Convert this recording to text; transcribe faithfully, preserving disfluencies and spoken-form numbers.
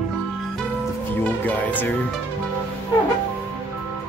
The fuel geyser.